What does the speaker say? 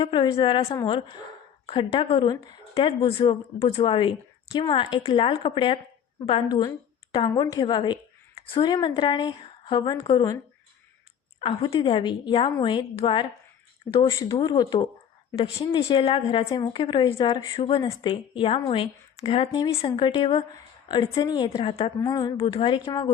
प्रवेशद्वारासमोर खड्डा करून त्यात बुजवावे किंवा एक लाल कपड्यात बांधून टांगून ठेवावे. सूर्यमंत्राने हवन करून आहुती द्यावी. यामुळे द्वार दोष दूर होतो. दक्षिण दिशेला घराचे मुख्य प्रवेशद्वार शुभ नसते. यामुळे घरात नेहमी संकटे व अडचणी येत राहतात. म्हणून बुधवारी किंवा